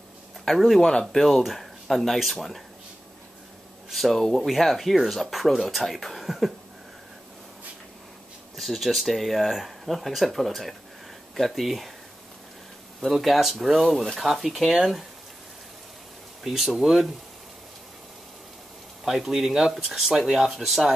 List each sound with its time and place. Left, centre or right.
0.5 s speech: centre
0.8 s speech: centre
1.2 s speech: centre
3.9 s speech: centre
8.5 s speech: centre
13.0 s speech: centre
16.4 s speech: centre
19.0 s speech: centre